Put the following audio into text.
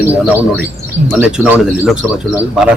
ನಾವು ನೋಡಿ, ಮೊನ್ನೆ ಚುನಾವಣೆಯಲ್ಲಿ, ಲೋಕಸಭಾ ಚುನಾವಣೆ.